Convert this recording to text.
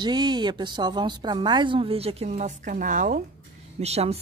Dia, pessoal, vamos para mais um vídeo aqui no nosso canal. Me chamo